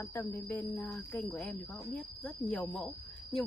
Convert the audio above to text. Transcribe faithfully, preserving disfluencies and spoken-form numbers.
Quan tâm đến bên kênh của em thì có biết rất nhiều mẫu. Nhưng